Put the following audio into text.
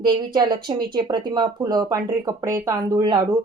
देवीच्या लक्ष्मीचे प्रतिमा, फुलं, पांढरी कपडे, तांदूळ, लाडू.